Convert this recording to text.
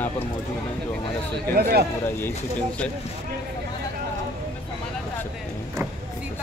यहाँ पर मौजूद हैं। जो हमारा सीक्वेंस है पूरा यही सीक्वेंस है, देख सकते हैं।